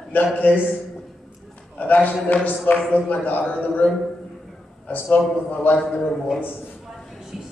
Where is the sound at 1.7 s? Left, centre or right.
Left.